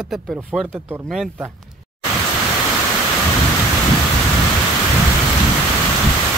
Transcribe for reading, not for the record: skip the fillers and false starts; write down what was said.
Pero fuerte tormenta.